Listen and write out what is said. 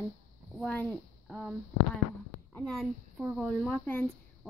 One, and then 4 golden weapons.